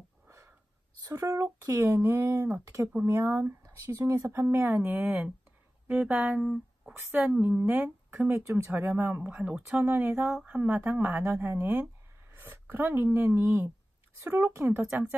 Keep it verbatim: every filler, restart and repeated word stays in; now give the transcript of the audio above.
술을 놓기에는 어떻게 보면 시중에서 판매하는 일반 국산 린넨 금액 좀 저렴한 뭐 한 오천 원에서 한 마당 만 원 하는 그런 린넨이 술을 놓기는 더 짱짱.